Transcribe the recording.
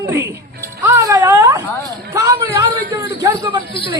நன்றி. ஆகையால் காவல் யார் வைக்க வேண்டும் கேட்கும் பட்சத்திலே.